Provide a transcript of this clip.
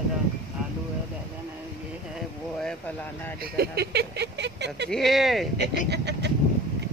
आलू है, बैंगन है, ये है, वो है, फलाना है, ढिकाना, सब्जी।